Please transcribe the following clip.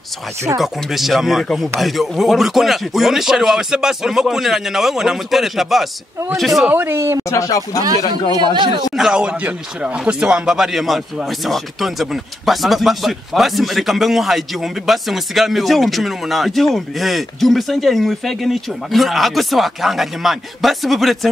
Wajya ureka kumbeshyera man. Uri kubona uyu ni chéri wawe se? Basi urimo kunteranya nawe ngo namutereta basi. Ubundi wowe uri Kirashaka kuduteranya, nzahongera. Ako se wambabariye man, wese wakitonze bune basi basi reka mbe nkuhaye 1000 basi nkusigaramo 18,000. 1000? Eh. 1000 se njye nywa ifege n'icyuma? Ako se wakihanganye man, basi buburetse.